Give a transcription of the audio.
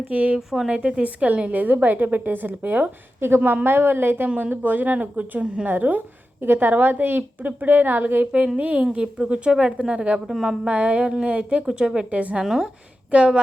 Phone అయితే తీసుకెళ్ళలేదు, బయట పెట్టేసి వెళ్ళిపోయాం. ఇక మా అమ్మాయి వాళ్ళు అయితే ముందు భోజనానికి కూర్చుంటున్నారు. ఇక తర్వాత ఇప్పుడిప్పుడే 4 అయిపోయింది. ఇంక ఇప్పుడు కూర్చోబెడుతున్నారు కాబట్టి మా అమ్మాయి వాళ్ళని అయితే కూర్చోబెట్టేశాను. ఇక.